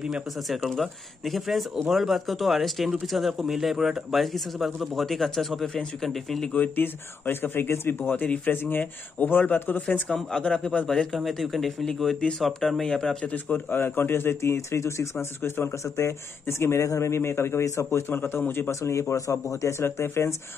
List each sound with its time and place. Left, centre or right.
0.0 s speech: centre
6.5 s speech: left
10.0 s speech: centre
13.2 s speech: left
15.8 s a man's voice: left
18.0 s speech: left
18.7 s a man's voice: left